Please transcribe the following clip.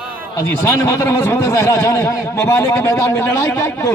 अज़ीज़ान मोहतरम, हज़रत ज़हरा जाने मुबाहले के मैदान में लड़ाई क्या।